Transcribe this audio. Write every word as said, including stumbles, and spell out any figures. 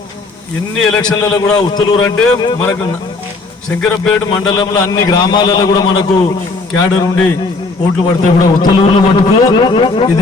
ఎన్ని ఎలక్షన్లలో కూడా ఉత్తలూరు అంటే మనకు శంకరంపేట మండలంలో అన్ని గ్రామాలలో కూడా మనకు క్యాడర్ ఉండి ఓట్లు పడితే కూడా ఉత్తలూరులో మటుకు ఇది.